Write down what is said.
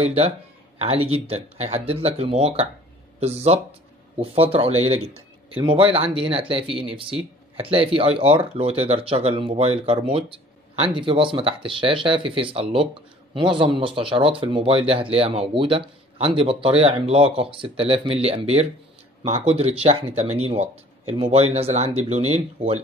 ده عالي جدا، هيحدد لك المواقع بالظبط وفي فترة قليله جدا. الموبايل عندي هنا هتلاقي فيه NFC، هتلاقي فيه IR اللي هو تقدر تشغل الموبايل كريموت، عندي فيه بصمة تحت الشاشة، في face unlock، معظم المستشعرات في الموبايل ده هتلاقيها موجودة. عندي بطارية عملاقة 6000 ملي امبير مع قدره شحن 80 واط. الموبايل نزل عندي بلونين، هو.